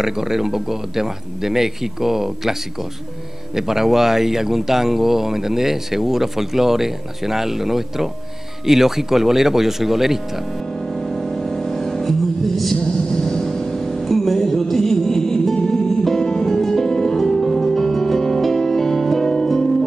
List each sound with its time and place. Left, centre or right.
0.0 s speech: centre
10.8 s music: centre; by 13.8 s left
13.8 s music: centre